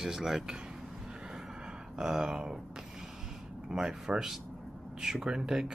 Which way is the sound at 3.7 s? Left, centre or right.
Centre.